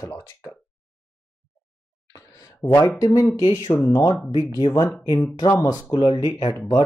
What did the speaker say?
Pathological. Vitamin K should not be given intramuscularly at birth.